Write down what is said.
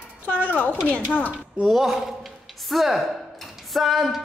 抓那个老虎脸上了。 5、4、3。